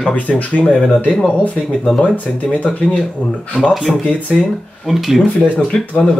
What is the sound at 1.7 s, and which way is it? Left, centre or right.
Speech, centre.